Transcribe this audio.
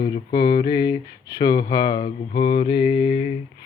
করে সোহাগ ভরে।